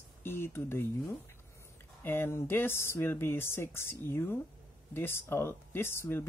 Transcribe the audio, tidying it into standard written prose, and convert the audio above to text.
E to the u, and this will be 6u, this will